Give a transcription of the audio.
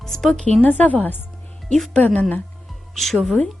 Спокійна за вас і впевнена, що ви